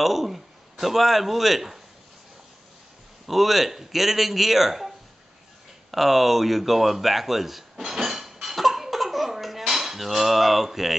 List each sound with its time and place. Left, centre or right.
0.0 s a man's voice: centre
3.3 s speech: centre
5.9 s a sound: centre